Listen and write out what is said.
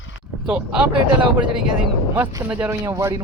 તો આપણે ડેલા ઉપર ચડી ગયા, મસ્ત નજારો અહીંયા વાડીનો.